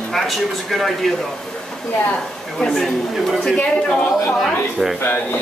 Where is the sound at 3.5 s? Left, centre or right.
Left.